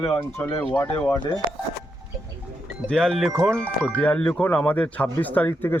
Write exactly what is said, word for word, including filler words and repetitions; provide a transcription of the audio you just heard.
অঞ্চলে, ওয়ার্ডে ওয়ার্ডে দেয়াল লিখন। তো দেয়াল লিখন আমাদের ছাব্বিশ তারিখ থেকে।